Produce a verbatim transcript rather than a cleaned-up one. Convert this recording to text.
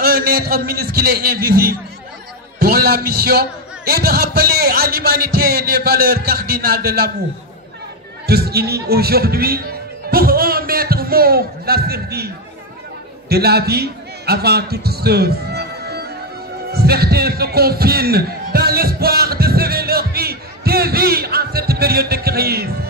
Un être minuscule et invisible, dont la mission est de rappeler à l'humanité les valeurs cardinales de l'amour. Tous unis aujourd'hui pour un maître mot, la survie de la vie avant toute chose. Certains se confinent dans l'espoir de sauver leur vie, des vies en cette période de crise.